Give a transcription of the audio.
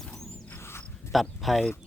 ตัดไผ่